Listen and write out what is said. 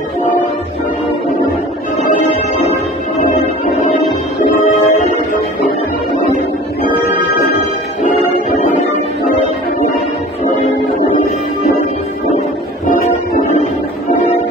(no speech)